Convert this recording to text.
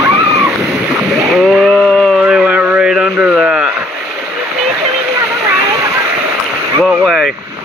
Oh, they went right under that. What way?